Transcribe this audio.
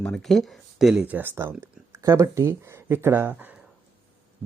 మనకి తెలియజేస్తూ ఉంది. కాబట్టి ఇక్కడ.